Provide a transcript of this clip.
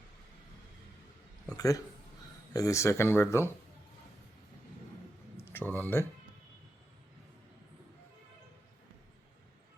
Okay, ఇది second bedroom చూడండి.